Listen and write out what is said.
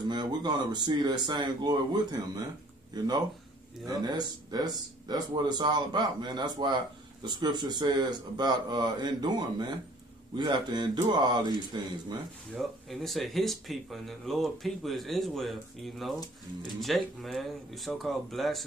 Man, we're going to receive that same glory with him, man. You know? Yep. And that's what it's all about, man. That's why the scripture says about enduring, man. We have to endure all these things, man. Yep. And it said his people, and the Lord people is Israel, you know. Mm-hmm. It's Jake, man. The so-called blacks.